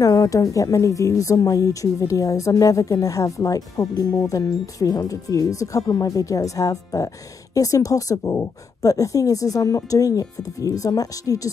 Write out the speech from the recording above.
No, I don't get many views on my YouTube videos. I'm never going to have like probably more than 300 views. A couple of my videos have, but it's impossible. But the thing is I'm not doing it for the views. I'm actually just